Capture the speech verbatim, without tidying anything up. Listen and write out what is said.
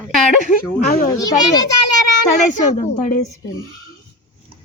తడేసి పెడదాం, తడేసి పెడదాం.